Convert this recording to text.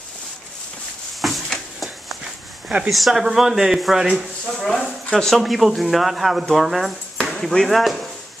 Happy Cyber Monday, Freddy. What's up, Brian? You know, some people do not have a doorman. Can you believe that?